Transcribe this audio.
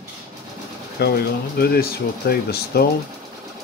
How we're gonna do this? We'll take the stone.